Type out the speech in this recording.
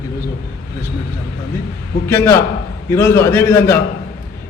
ఈరోజు press meet జరుగుతుంది. ముఖ్యంగా ఈరోజు అదేవిధంగా.